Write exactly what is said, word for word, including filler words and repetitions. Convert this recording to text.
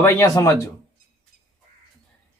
હવે અહીંયા સમજો.